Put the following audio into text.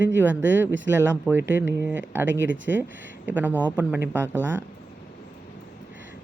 பிரிஞ்சி வந்து விசிலெல்லாம் போயிட்டு அடங்கிடுச்சு. இப்போ நம்ம ஓப்பன் பண்ணி பார்க்கலாம்.